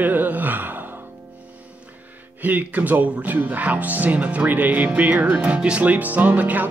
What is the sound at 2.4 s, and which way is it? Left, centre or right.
Speech, right.